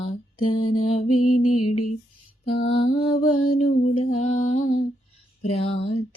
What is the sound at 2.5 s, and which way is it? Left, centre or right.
Mantra, left.